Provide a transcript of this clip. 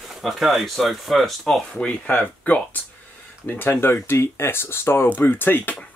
Okay, so first off we have got Nintendo DS Style Boutique.